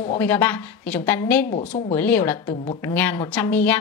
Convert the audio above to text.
Omega 3 thì chúng ta nên bổ sung với liều là từ 1100 mg.